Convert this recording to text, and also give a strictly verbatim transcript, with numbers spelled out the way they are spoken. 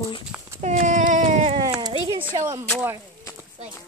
Uh, we can show them more. Like.